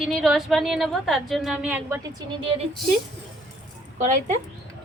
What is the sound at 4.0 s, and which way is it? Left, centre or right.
Speech, right.